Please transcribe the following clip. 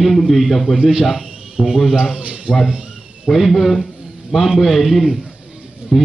Elimu ndio itakuwezesha kuongoza watu. Kwa hivyo mambo ya elimu.